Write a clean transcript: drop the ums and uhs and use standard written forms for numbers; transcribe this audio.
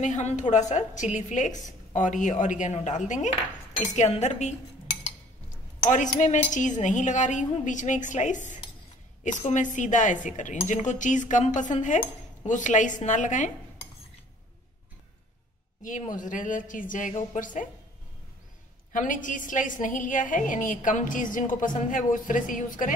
में हम थोड़ा सा चिली फ्लेक्स और ये ऑरिगेनो डाल देंगे इसके अंदर भी। और इसमें मैं चीज़ नहीं लगा रही हूँ, बीच में एक स्लाइस, इसको मैं सीधा ऐसे कर रही हूँ। जिनको चीज़ कम पसंद है वो स्लाइस ना लगाएं। ये मोज़रेला चीज़ जाएगा ऊपर से। हमने चीज़ स्लाइस नहीं लिया है, यानी ये कम चीज़ जिनको पसंद है वो इस तरह से यूज़ करें।